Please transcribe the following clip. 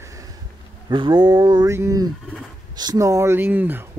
Roaring, snarling.